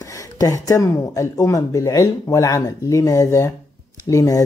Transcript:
تهتم الأمم بالعلم والعمل. لماذا؟ لماذا؟